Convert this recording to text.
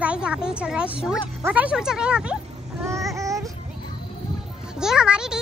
Guys यहाँ पे चल रहा है शूट, बहुत सारे शूट चल रहे हैं यहाँ पे। और ये हमारी।